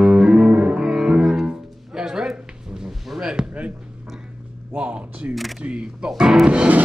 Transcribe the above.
You guys ready? We're ready. Ready? 1, 2, 3, 4.